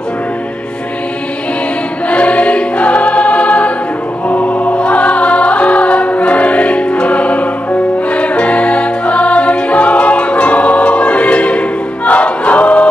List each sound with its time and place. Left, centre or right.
2.0 s choir: left
4.3 s music: left
4.7 s choir: left